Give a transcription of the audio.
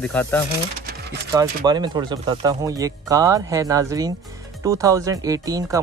दिखाता हूँ, इस कार के बारे में थोड़ा सा बताता हूँ। ये कार है नाजरीन 2018 का।